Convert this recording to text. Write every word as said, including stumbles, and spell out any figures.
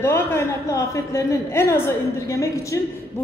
Doğa kaynaklı afetlerinin en aza indirgemek için bu